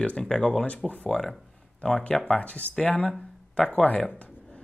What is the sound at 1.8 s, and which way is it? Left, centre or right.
Speech, left.